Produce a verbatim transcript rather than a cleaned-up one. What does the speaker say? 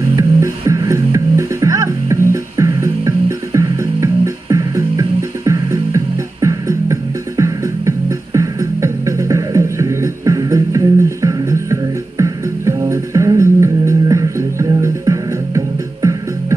(no speech)